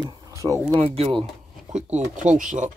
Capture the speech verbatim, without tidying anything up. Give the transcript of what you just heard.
So we're gonna give a quick little close-up.